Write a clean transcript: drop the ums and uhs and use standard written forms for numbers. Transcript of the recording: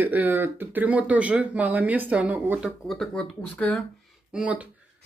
Тут трюмо тоже мало места, оно вот так вот узкое. Вот.